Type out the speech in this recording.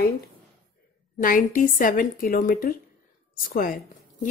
97 kilometre square.